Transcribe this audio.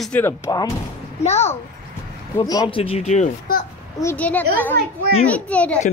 Did a bump? No. What bump did you do? But we didn't. It was like where we did it.